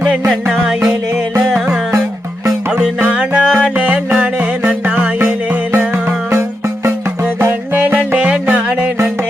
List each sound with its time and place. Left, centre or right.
0.4 s music: centre
3.1 s music: right
7.7 s music: right